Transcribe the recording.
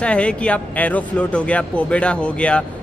है कि आप एरोफ्लोट हो गया, पोबेडा हो गया,